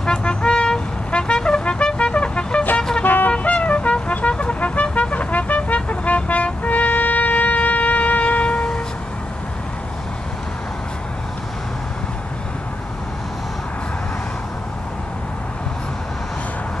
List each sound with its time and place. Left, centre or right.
0.2 s vehicle: left
3.0 s music: left
4.3 s vehicle: left
5.8 s music: left